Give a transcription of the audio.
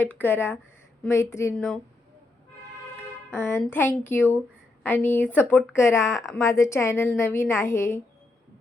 करा मैत्रिणींनो. आणि thank you आणि सपोर्ट करा. माझं चॅनल नवीन आहे.